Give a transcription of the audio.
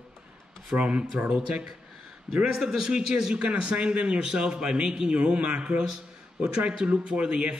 from Throttletek. The rest of the switches, you can assign them yourself by making your own macros or try to look for the